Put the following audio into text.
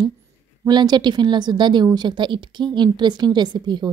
मुलांच्या टिफिनलासुद्धा देऊ शकता, इतकी इंटरेस्टिंग रेसिपी होते.